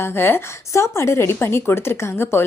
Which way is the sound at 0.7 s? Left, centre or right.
Left.